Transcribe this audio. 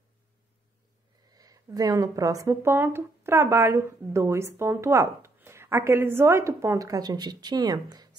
Venho no próximo ponto, trabalho 2 pontos altos. Aqueles 8 pontos que a gente tinha,